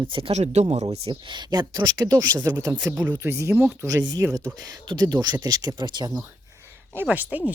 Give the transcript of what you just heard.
Це кажуть, до морозів. Я трошки довше зроблю, там цибулю ту з'їмо, ту вже з'їли, туди довше трішки протягну. І бачите, нічого.